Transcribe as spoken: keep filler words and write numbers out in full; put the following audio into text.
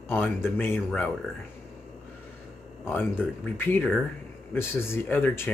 on the main router. On the repeater, this is the other channel.